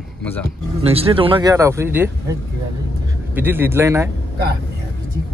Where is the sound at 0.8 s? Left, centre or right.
Centre.